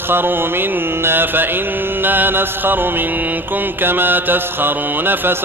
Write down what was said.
تسخروا منا فإنا نسخر منكم كما تسخرون.